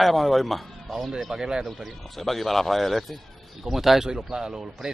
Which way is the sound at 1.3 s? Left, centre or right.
Right.